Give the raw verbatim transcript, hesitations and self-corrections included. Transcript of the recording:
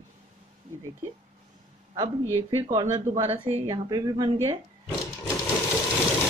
ये देखिए, अब ये फिर कॉर्नर दोबारा से यहाँ पे भी बन गया है।